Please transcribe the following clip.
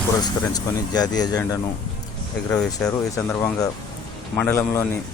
పురస్కరించుకొని జాతీయ జెండాను ఎగురవేశారు. ఈ సందర్భంగా మండలంలోని